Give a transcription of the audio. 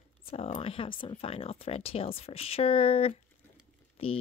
So I have some final thread tails for sure.